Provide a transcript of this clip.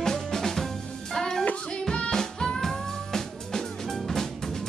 I will shake my heart.